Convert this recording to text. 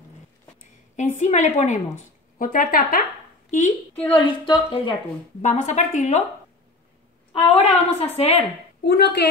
Encima le ponemos otra tapa y quedó listo el de atún. Vamos a partirlo. Ahora vamos a hacer uno que